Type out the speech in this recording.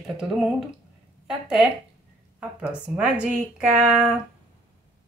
Pra todo mundo e até a próxima dica!